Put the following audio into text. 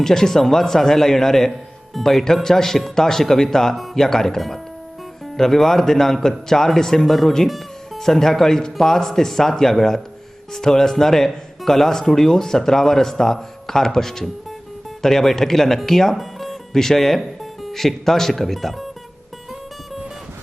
तुमच्याशी संवाद साधायला येणार आहे बैठकच्या शिकता शिकविता या कार्यक्रमात. रविवार दिनांक 4 डिसेंबर रोजी संध्याकाळी 5 ते 7 या वेळात. स्थळ असणार आहे कला स्टुडिओ, 17वा रस्ता, खार पश्चिम. तर या बैठकीला नक्की या. विषय आहे शिकता शिकविता.